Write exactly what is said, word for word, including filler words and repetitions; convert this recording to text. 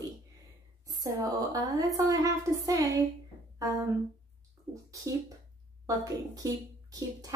So uh, that's all I have to say. Um, keep looking, keep, keep